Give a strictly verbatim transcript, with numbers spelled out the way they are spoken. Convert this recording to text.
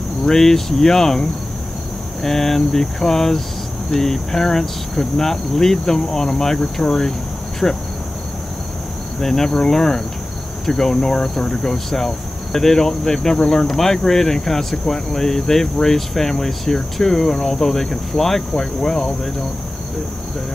Raised young, and because the parents could not lead them on a migratory trip, they never learned to go north or to go south. They don't, they've never learned to migrate, and consequently they've raised families here too, and although they can fly quite well, they don't, they, they